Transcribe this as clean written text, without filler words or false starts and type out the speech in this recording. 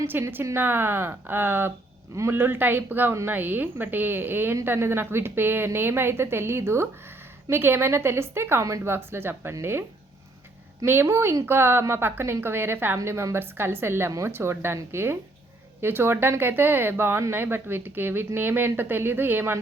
చిన్న చిన్న ముళ్ళుల టైప్గా ఉన్నాయి. బట్ ఏంటనేది నాకు వీటి నేమ్ అయితే తెలీదు. మీకు ఏమైనా తెలిస్తే కామెంట్ బాక్స్లో చెప్పండి. మేము ఇంకా మా పక్కన ఇంకా వేరే ఫ్యామిలీ మెంబర్స్ కలిసి వెళ్ళాము చూడడానికి. ఇవి చూడడానికి అయితే బాగున్నాయి. బట్ వీటి నేమ్ ఏంటో తెలీదు, ఏమంటారో.